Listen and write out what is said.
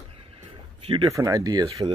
A few different ideas for